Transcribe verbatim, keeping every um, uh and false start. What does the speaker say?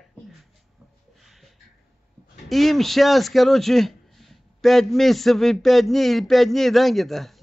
Им сейчас, короче, пять месяцев и пять дней, или пять дней, да, где-то?